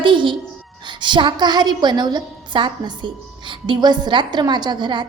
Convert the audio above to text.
कधीही शाकाहारी बनवलं जात नसे. दिवस रात्र माझ्या घरात.